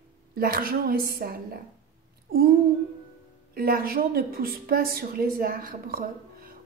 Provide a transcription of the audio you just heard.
L'argent est sale. Ou l'argent ne pousse pas sur les arbres.